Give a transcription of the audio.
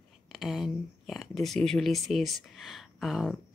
And yeah, this usually says